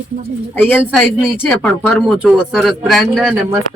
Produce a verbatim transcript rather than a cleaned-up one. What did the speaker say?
L સાઈઝની છે, પણ ફરમો જુઓ, સરસ બ્રાન્ડ અને મસ્ત.